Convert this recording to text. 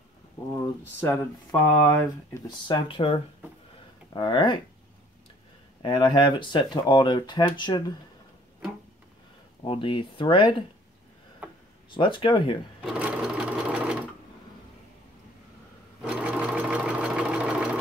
175 in the center. All right. And I have it set to auto tension on the thread. So let's go here.